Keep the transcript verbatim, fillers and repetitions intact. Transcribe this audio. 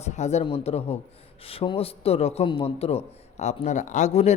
হাজার মন্ত্র হোক, সমস্ত রকম মন্ত্র আপনার আগুনের।